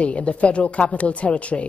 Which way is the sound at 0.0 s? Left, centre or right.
Left.